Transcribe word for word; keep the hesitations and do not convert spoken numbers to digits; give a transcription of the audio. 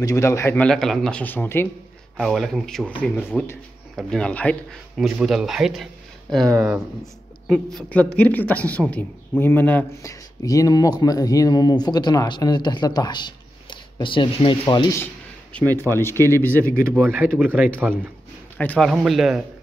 مجبود على الحيط ما لا يقل عن اثناش سنتيم. ها هو لكم تشوفوا فيه مرفود، رفدين على الحيط ومجبود على الحيط آه قريب ثلاثة عشر سنتيم. المهم أنا هي نموخ هي نمو فوق اثناش، أنا درت ثلاثة عشر باش باش ما يطفاليش باش ما يطفاليش. كاين اللي بزاف يقربوا على الحيط ويقول لك راه يطفالنا، يطفالهم.